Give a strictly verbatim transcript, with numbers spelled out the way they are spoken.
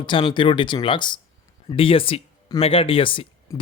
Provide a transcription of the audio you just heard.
Channel Thiru Teaching Vlogs. D S C, mega D S C.